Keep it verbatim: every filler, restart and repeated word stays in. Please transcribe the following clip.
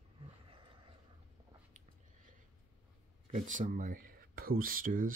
Got some of my posters.